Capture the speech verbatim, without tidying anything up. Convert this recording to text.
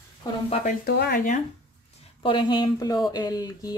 Con un papel toalla. Por ejemplo, el guía.